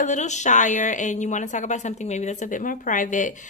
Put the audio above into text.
A little shyer and you want to talk about something maybe that's a bit more private.